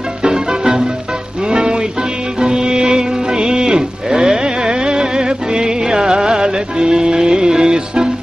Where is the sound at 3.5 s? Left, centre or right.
Centre.